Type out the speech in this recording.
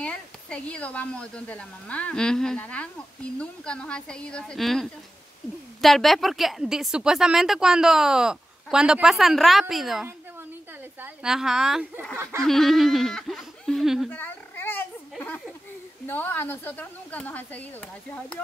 Él seguido vamos donde la mamá, al naranjo, y nunca nos ha seguido ese chucho. Tal vez porque supuestamente cuando pasan rápido. La gente bonita le sale. Ajá. Será al revés. No, a nosotros nunca nos ha seguido, gracias a Dios.